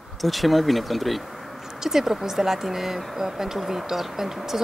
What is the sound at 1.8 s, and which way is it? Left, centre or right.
Speech, centre.